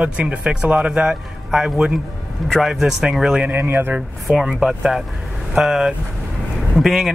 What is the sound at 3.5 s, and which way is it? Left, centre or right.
Speech, right.